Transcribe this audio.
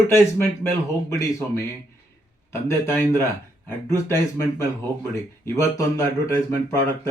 Advertisement ಮೇಲೆ ಹೋಗ್ಬಿಡಿ ಸ್ವಾಮಿ, ತಂದೆ ತಾಯಿಂದ್ರ, ಅಡ್ವರ್ಟೈಸ್ಮೆಂಟ್ ಮೇಲೆ ಹೋಗ್ಬಿಡಿ. ಇವತ್ತೊಂದು ಅಡ್ವರ್ಟೈಸ್ಮೆಂಟ್ ಪ್ರಾಡಕ್ಟ್.